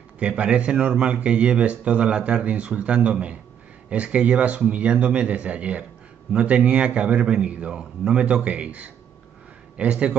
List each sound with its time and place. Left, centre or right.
0.2 s speech: right